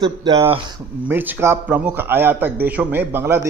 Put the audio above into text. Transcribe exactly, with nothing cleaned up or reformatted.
मिर्च का प्रमुख आयातक देशों में बांग्लादेश।